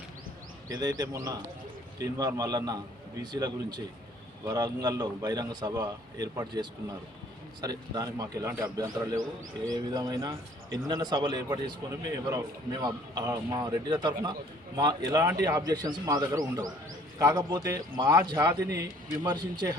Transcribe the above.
ఏదైతే మొన్న తీన్మార్ మల్లన్న బీసీల గురించి వరంగల్లో బహిరంగ సభ ఏర్పాటు చేసుకున్నారు. సరే, దానికి మాకు ఎలాంటి అభ్యంతరాలు లేవు. ఏ విధమైన ఎన్నెన్న సభలు ఏర్పాటు చేసుకొని మేము మా రెడ్డిల తరఫున మా ఎలాంటి ఆబ్జెక్షన్స్ మా దగ్గర ఉండవు. కాకపోతే మా జాతిని విమర్శించే.